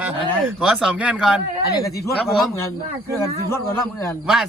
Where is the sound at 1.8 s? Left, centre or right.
Centre.